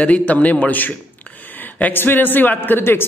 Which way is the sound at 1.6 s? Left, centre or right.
Left.